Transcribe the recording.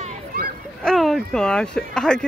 Oh gosh, I